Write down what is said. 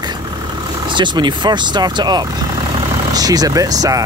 It's just when you first start it up, she's a bit sad.